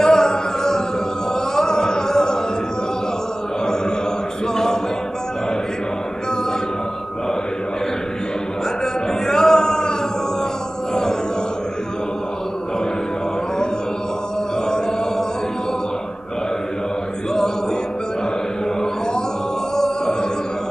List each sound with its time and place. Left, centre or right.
0.0 s music: left
9.2 s music: centre
19.8 s a sound: centre